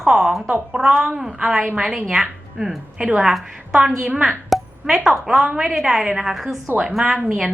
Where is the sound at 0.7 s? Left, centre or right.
Centre.